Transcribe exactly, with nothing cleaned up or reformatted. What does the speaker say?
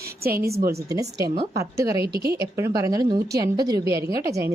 Chinese ബോൾസത്തിന്റെ stem. പത്ത് വെറൈറ്റിക്ക് എപ്പോഴും പറയുന്നത് നൂറ്റി അൻപത് രൂപയായിരിക്കും കേട്ടോ ചൈനീസ്.